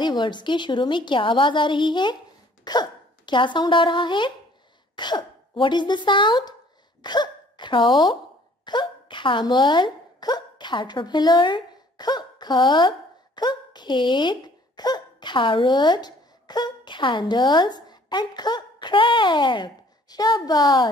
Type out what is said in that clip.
Words के शुरू में क्या आवाज आ रही है? ख। क्या साउंड आ रहा है? ख। What is the sound? ख। Crow, ख camel, ख caterpillar, ख cup, ख cake, ख carrot, ख candles and ख crab. शाबाश।